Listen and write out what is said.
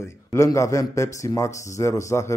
Lângă avem Pepsi Max 0 zahăr.